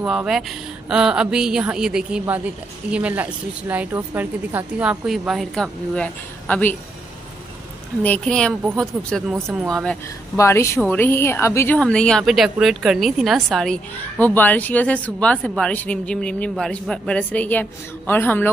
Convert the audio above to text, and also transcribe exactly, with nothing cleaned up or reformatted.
हुआ हुआ है। अभी यहाँ ये देखिए बादल, ये मैं switch light of करके दिखाती हूँ आपको। ये बाहर का व्यू है, अभी देख रहे हैं बहुत खूबसूरत मौसम हुआ हुआ है, बारिश हो रही है। अभी जो हमने यहाँ पे डेकोरेट करनी थी ना सारी, वो बारिश की वजह से सुबह से बारिश रिमझिम रिमझिम बारिश बरस रही है और हम लोग।